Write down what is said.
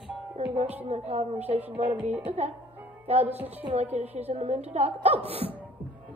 Engrossed in the conversation, let him be. Okay. Gal doesn't seem like she's in the mood to talk. Oh!